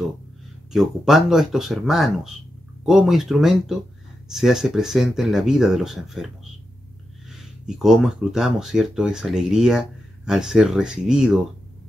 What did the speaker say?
Que ocupando a estos hermanos como instrumento, se hace presente en la vida de los enfermos. Y cómo escrutamos, cierto, esa alegría al ser recibidos.